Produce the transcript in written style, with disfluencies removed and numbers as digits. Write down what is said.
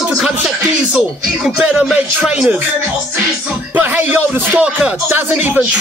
To come check Diesel, you better make trainers. But hey yo, the stalker doesn't even.